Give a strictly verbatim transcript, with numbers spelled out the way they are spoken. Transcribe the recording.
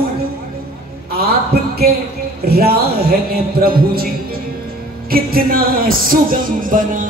आपके राह ने प्रभु जी कितना सुगम बना।